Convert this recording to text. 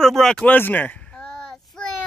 Brock Lesnar?